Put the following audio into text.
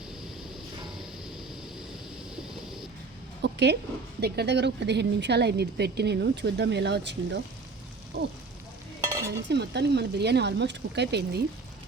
Okay, దగ్గర దగ్గర ఒక 15 నిమిషాలు అయింది ఇది పెట్టి నేను. చూద్దాం ఎలా వచ్చిందో. ఓ, తెలిసి మొత్తానికి మన బిర్యానీ ఆల్మోస్ట్ కుక్ అయిపోయింది.